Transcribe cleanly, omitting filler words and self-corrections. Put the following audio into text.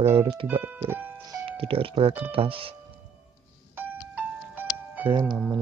Tidak harus pakai kertas. Oke, namanya.